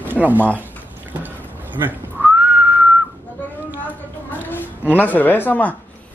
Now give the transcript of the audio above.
No más. Dame. Una cerveza, ma.